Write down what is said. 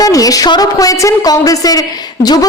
নিয়ে সরব হয়েছেন কংগ্রেসের যুব।